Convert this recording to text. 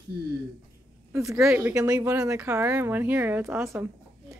It's great. We can leave one in the car and one here. It's awesome.